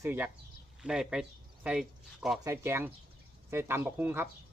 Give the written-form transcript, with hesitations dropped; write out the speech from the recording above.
ซื้ออยากได้ไปใส่กอกใส่แกง ใส่ตำบักหุ่งครับ